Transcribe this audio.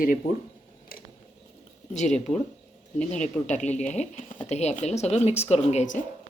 जिरेपूड आणि धणेपूड टाकलेली आहे. आता हे आपल्याला सगळं मिक्स करून घ्यायचं आहे.